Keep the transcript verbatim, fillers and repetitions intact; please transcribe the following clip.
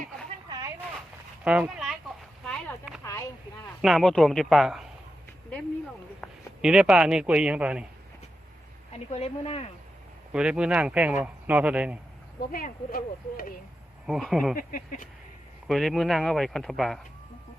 ก็บ่ทันขายเนาะ ครับ มันหลายก็ขายเราจะขายจังซี่นะ น้ำบ่ท่วมที่ป่า เด้มนี่ลองดู นี่ได้ป่านี่กล้วยอิหยังป่านี่ อันนี้กล้วยเล็บมือนาง กล้วยเล็บมือนางแพงบ่นอเท่าใดนี่ บ่แพงขุดเอาโหลดตัวเอง โอ้โหกล้วยเล็บมือนางเอาไว้คอนทบา มาขุด